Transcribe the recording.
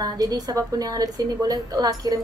Jadi siapapun yang ada di sini bolehlah kirim.